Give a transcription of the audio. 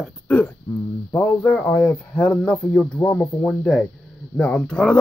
Bowser, I have had enough of your drama for one day. Now I'm.